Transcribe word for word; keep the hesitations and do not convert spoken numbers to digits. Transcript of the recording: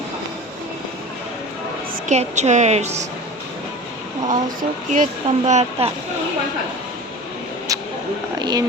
Skechers. Wow, so cute, pambata. Ayun.